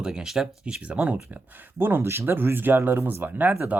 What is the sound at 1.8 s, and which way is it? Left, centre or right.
Speech, right.